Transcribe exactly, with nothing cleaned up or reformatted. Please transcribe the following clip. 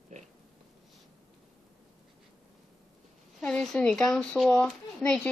对。蔡律师，你刚刚说那句。